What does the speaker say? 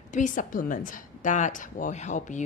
Three supplements that will help you.